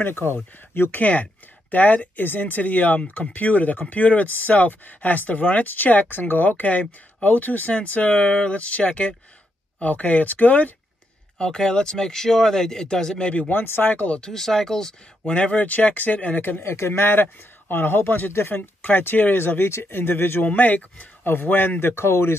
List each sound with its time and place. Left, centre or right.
0.0 s speech: left
1.0 s speech: left
11.3 s speech: centre
13.5 s speech: left
14.1 s speech: centre
15.3 s speech: centre; by 16.7 s left
16.7 s speech: left